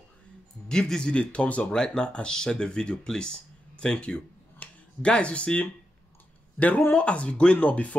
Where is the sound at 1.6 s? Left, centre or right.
Centre.